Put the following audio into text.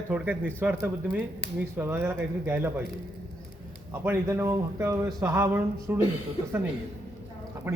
थोडक्यात निस्वार्थ बुद्धी, मी समाजाला काहीतरी द्यायला पाहिजे. आपण इथं मग फक्त स्वाहा म्हणून सोडून देतो, तसं नाही आहे. आपण.